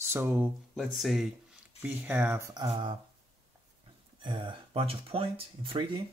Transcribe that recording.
So let's say we have a bunch of points in 3D.